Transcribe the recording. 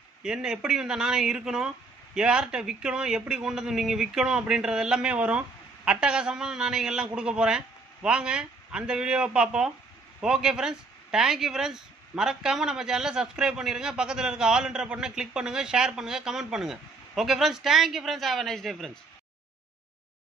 என்ன எப்படி இந்த நாணயம் இருக்கணும், யார்கிட்ட விற்கணும், எப்படி கொண்டு வந்து நீங்கள் விற்கணும் அப்படின்றது எல்லாமே வரும். அட்டகாசமான நாணயங்கள்லாம் கொடுக்க போகிறேன். வாங்க அந்த வீடியோவை பார்ப்போம். Okay friends, thank you friends. மறக்காமல் நம்ம சேனலை சப்ஸ்கிரைப் பண்ணிடுங்க. பக்கத்தில் இருக்க ஆல்ன்ற பட்டனை கிளிக் பண்ணுங்கள், ஷேர் பண்ணுங்கள், கமெண்ட் பண்ணுங்கள். Okay friends, thank you friends. Have a nice day friends.